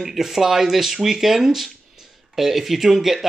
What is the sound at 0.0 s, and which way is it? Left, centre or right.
Speech, centre.